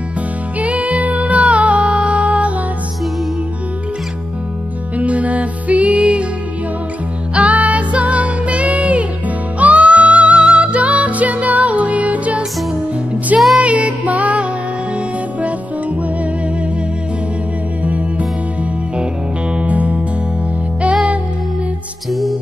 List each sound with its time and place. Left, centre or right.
0.6 s music: right
4.9 s music: right
7.3 s music: right
13.6 s music: right
17.8 s music: right
19.5 s music: right
22.1 s music: centre